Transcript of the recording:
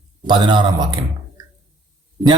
16-ാം വാക്യം.